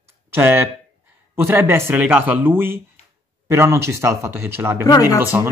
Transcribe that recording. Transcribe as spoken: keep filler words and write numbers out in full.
Cioè, potrebbe essere legato a lui, però non ci sta il fatto che ce l'abbia, quindi non lo Però, ragazzi, so, non.